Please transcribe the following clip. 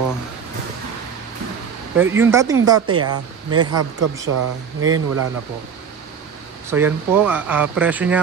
Pero yung dating-dati may hubcap siya. Ngayon wala na po. So yan po, presyo niya.